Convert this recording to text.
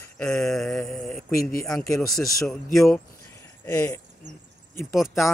Quindi anche lo stesso Dio è importante.